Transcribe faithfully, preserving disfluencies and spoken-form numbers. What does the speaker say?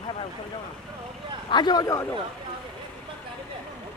आ जाओ आ जाओ आ जाओ।